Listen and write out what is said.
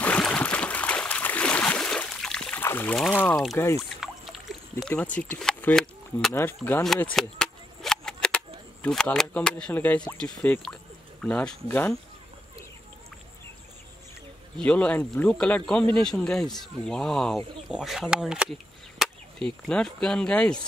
Wow guys, দেখতে পাচ্ছি একটি ফেক নার্ফ গান রয়েছে, two colour combination guys, একটি fake Nerf gun, yellow and blue colour combination guys. Wow, অসাধারণ একটি ফেক নার্ফ গান গাইস।